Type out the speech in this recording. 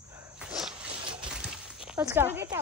Let's go.